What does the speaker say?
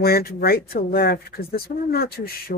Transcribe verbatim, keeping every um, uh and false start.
Went right to left because this one I'm not too sure.